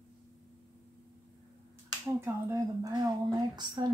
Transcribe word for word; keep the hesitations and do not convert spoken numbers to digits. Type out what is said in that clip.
I think I'll do the barrel next. That